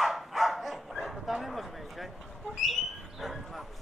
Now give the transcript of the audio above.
To tam nemôžeme ísť, že?